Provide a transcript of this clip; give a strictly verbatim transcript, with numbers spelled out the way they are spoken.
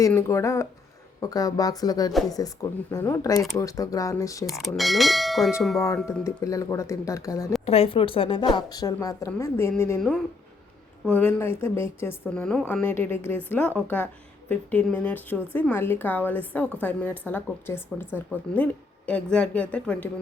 దీన్ని కూడా ఒక బాక్స్లో కట్టి తీసేసుకుంటున్నాను. డ్రై ఫ్రూట్స్తో గార్నిష్ చేసుకున్నాను, కొంచెం బాగుంటుంది, పిల్లలు కూడా తింటారు కదా అని. డ్రై ఫ్రూట్స్ అనేది ఆప్షనల్ మాత్రమే. దీన్ని నేను ఓవెన్లో అయితే బేక్ చేస్తున్నాను. వన్ ఎయిటీ డిగ్రీస్లో ఒక ఫిఫ్టీన్ మినిట్స్ చూసి మళ్ళీ కావాలిస్తే ఒక ఫైవ్ మినిట్స్ అలా కుక్ చేసుకుంటే సరిపోతుంది. ఎగ్జాక్ట్గా అయితే ట్వంటీ.